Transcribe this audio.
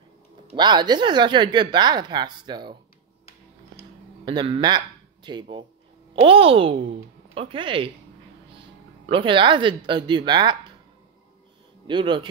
Wow, this is actually a good battle pass though. And the map table. Oh, okay. Okay, that is a new map. New location.